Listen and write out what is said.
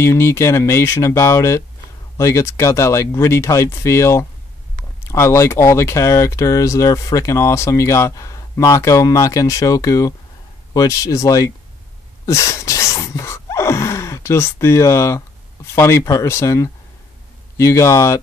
Unique animation about it. Like, it's got that like gritty type feel. I like all the characters. They're freaking awesome. You got Mako Mankanshoku, which is like just the funny person. You got